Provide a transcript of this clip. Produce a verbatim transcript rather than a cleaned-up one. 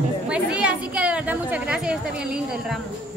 Pues sí, así que de verdad muchas gracias, está bien lindo el ramo.